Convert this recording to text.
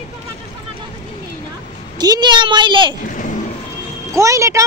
किने मैले। कोहीले।